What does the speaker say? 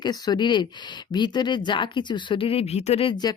শরীরের ভিতরে যা কিছু, শরীরের ভিতরের যা।